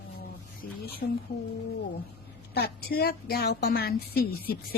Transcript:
สีชมพู ตัดเชือกยาวประมาณ 40 เซ